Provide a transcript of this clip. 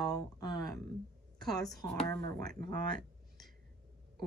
Cause harm or whatnot.